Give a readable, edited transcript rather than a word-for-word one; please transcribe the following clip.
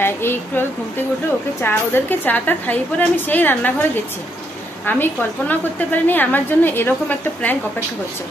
এই একটু আগে ঘুম থেকে উঠে ওদেরকে চাটা খাইয়ে পরে আমি সেই রান্নাঘরে গেছি। আমি কল্পনা করতে পারিনি আমার জন্য এরকম একটা প্র্যাঙ্ক অপেক্ষা করছে।